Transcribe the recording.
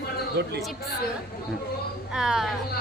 Chips.